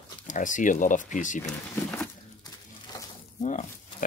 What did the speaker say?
I see a lot of PCB. Oh,